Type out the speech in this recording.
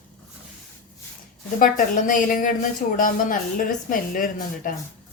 ഇത് ബട്ടറിലും നെയ്യിലും കിടന്ന് ചൂടാകുമ്പോൾ നല്ലൊരു സ്മെല്ല് വരുന്നുണ്ട് കേട്ടോ.